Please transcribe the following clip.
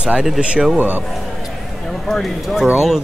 Decided to show up for all of